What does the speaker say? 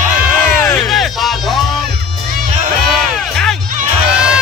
ปาทอง